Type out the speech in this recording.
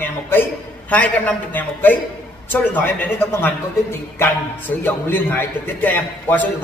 Ngàn một ký, 250 ngàn một ký. Số điện thoại em để trên góc màn hình, cô chú chị cần sử dụng liên hệ trực tiếp cho em qua số điện thoại.